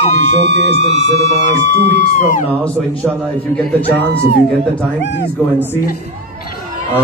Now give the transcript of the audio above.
To be showcased in cinemas 2 weeks from now. So inshallah, if you get the chance, if you get the time, please go and see it.